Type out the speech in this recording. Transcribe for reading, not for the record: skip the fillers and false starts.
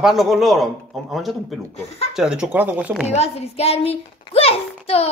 Parlo con loro. Ho mangiato un pelucco. C'era del cioccolato qua sopra. Sui vostri schermi questo!